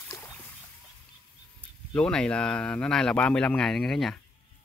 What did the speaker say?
Lúa này là nó nay là 35 ngày nha cả nhà.